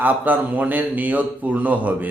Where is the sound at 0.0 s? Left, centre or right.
Right.